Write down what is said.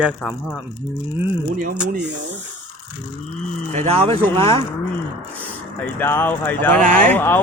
ยก35 หมูเหนียวหมูเหนียว ไข่ดาวไม่สุกนะ ไข่ดาวไข่ดาว เอาไปไหน เอา